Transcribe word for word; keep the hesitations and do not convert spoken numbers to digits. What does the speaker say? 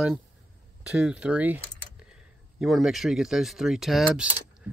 One, two, three. You want to make sure you get those three tabs.